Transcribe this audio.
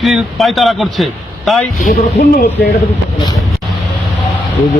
পায়তারা করছে। তাই।